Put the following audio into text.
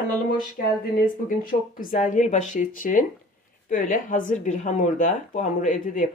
Kanalıma hoş geldiniz. Bugün çok güzel yılbaşı için böyle hazır bir hamurda, bu hamuru evde de